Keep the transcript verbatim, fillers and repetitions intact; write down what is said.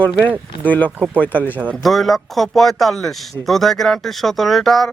পড়বে দুই লক্ষ পঁয়তাল্লিশ হাজার। দুই লক্ষ পঁয়তাল্লিশ, দুধের গ্যারান্টি সতেরো লিটার।